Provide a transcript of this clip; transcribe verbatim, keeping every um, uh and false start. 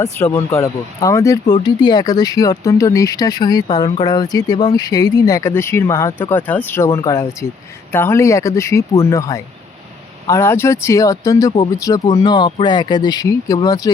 শ্রবণ করাবো। আমাদের প্রতিটি একাদশী অত্যন্ত নিষ্ঠার সহিত পালন করা উচিত এবং সেই দিন একাদশীর মাহাত্ম্য কথা শ্রবণ করা উচিত, তাহলেই একাদশী পূর্ণ হয়। আর আজ হচ্ছে অত্যন্ত পবিত্র পূর্ণ অপরা একাদশী। কেবলমাত্র।